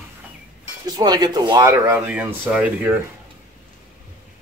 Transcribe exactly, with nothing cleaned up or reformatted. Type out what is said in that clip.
Just want to get the water out of the inside here.